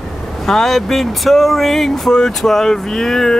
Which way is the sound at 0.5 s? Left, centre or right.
Centre.